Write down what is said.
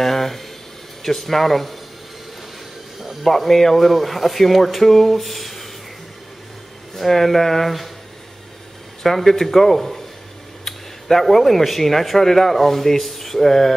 Just mount them. Bought me a few more tools, and so I'm good to go. That welding machine, I tried it out on these.